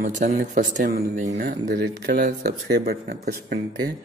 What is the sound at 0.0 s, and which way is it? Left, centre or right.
A man's voice, right.